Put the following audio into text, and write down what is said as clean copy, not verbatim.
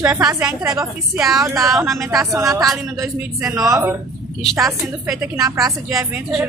Vai fazer a entrega oficial da ornamentação natalina 2019, que está sendo feita aqui na Praça de Eventos de